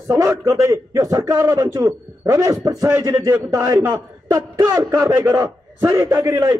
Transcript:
सलट गर्दै यो सरकारलाई भन्छु, रमेश प्रसाईजीले दिएको दायरीमा तत्काल कारबाही गर। सरिता गिरीलाई।